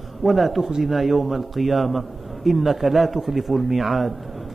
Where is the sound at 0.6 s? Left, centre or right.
Centre.